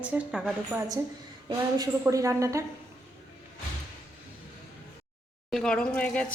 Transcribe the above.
টাকাটুকু আছে। এবার আমি শুরু করি রান্নাটা। গরম হয়ে গেছে।